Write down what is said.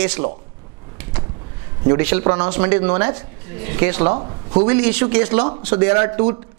Case law. Judicial pronouncement is known as case law. Who will issue case law? So there are two.